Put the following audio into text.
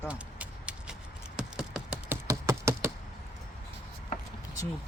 이 친구.